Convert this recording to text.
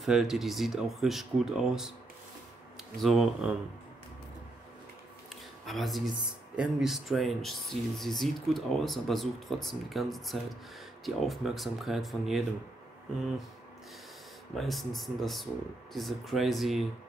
Gefällt dir, die sieht auch richtig gut aus. So, aber sie ist irgendwie strange. Sie sieht gut aus, aber sucht trotzdem die ganze Zeit die Aufmerksamkeit von jedem. Meistens sind das so diese crazy.